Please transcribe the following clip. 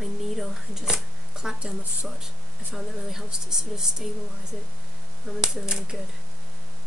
My needle and just clap down the foot. I found that really helps to sort of stabilize it. It's a really good.